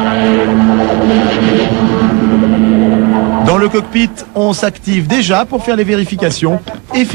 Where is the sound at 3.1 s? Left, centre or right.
Centre.